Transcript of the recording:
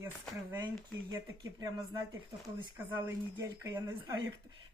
Яскравенькі, є такі, прямо, знаєте, як то колись казали, неделька, я не знаю, як.